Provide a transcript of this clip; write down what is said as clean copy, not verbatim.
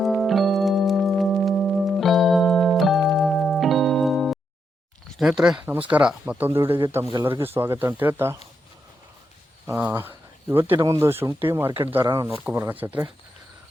ಸ್ನೇಹಿತರೆ ನಮಸ್ಕಾರ, ಮತ್ತೊಂದು ವಿಡಿಯೋಗೆ ತಮಗೆಲ್ಲರಿಗೂ ಸ್ವಾಗತ ಅಂತ ಹೇಳ್ತಾ ಇವತ್ತಿನ ಒಂದು ಶುಂಠಿ ಮಾರ್ಕೆಟ್ ದರ ನೋಡ್ಕೊಂಬರೋಣ ಸ್ನೇಹಿತರೆ.